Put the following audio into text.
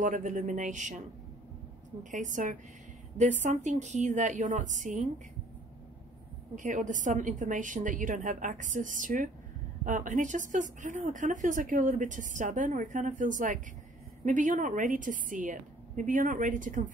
Lot of illumination. Okay, so there's something here that you're not seeing, okay, or there's some information that you don't have access to, and it just feels, I don't know, it kind of feels like you're a little bit too stubborn, or it kind of feels like maybe you're not ready to see it. Maybe you're not ready to confront.